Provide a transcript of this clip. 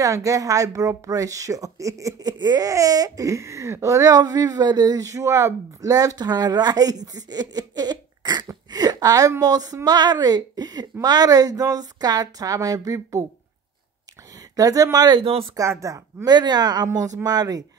Mariam get high blood pressure. Ooni of Ife dey show am left and right. I must marry. Marriage don scatter, my people. Dem say marriage don scatter. Mariam, I must marry.